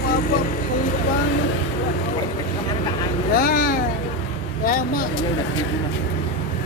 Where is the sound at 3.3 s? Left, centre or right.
Left.